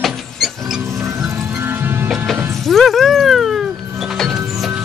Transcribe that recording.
Woohoo!